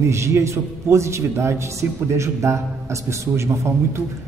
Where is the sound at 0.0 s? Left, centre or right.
Right.